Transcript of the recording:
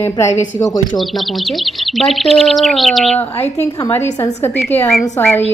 Privacy को कोई चोट ना पहुंचे। But I think हमारी संस्कृति के अनुसार।